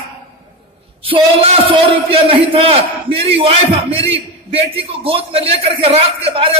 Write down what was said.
1600 रुपया नहीं था। मेरी वाइफ मेरी बेटी को गोद में लेकर के रात के 12।